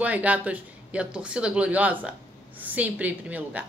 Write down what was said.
Regatas e a torcida gloriosa sempre em primeiro lugar.